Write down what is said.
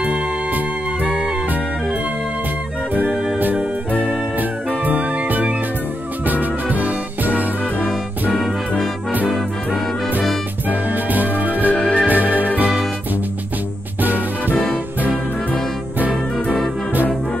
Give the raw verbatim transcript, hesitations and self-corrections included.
(no speech)